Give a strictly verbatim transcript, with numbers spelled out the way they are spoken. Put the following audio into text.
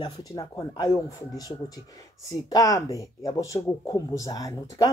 Futhi nakhona ayongifundisa ukuthi sikambe yabo, sekukukhumbuzana ukuthi.